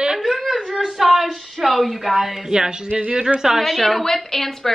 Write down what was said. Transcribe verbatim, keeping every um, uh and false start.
I'm doing a dressage show, you guys. Yeah, she's gonna do a dressage show. I need a whip and spur.